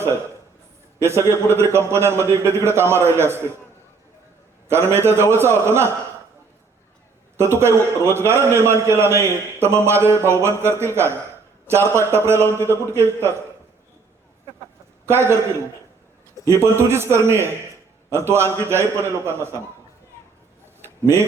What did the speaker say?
आहेत, हे सगळे कुठेतरी कंपन्यांमध्ये इकडे तिकडे कामा राहिले असतील, कारण मी याच्या जवळचा होतो ना. तर तू काही रोजगारच निर्माण केला नाही तर मग माझे भाऊबंद करतील का? चार पाच टपऱ्या लावून तिथं गुटखे विकतात, काय करतील मग? ही पण तुझीच करणी आहे आणि तू आणखी जाहीरपणे लोकांना सांगतो. मी.